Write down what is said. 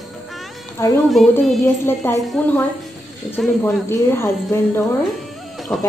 আৰু বহুতে সুধি আছিলে তাই কোন হয়। একচুৱেলি ভণ্টিৰ হাজবেণ্ডৰ।